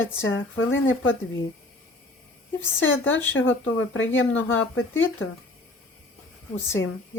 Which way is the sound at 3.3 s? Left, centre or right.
Left.